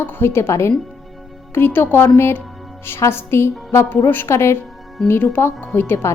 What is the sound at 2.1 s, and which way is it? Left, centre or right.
A woman's voice, left.